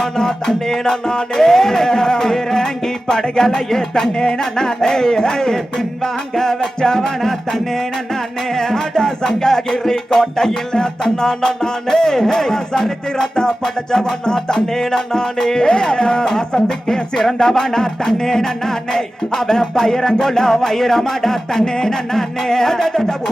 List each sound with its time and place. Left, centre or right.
0.0 s music: centre
4.4 s speech: centre
5.7 s music: centre
10.5 s music: left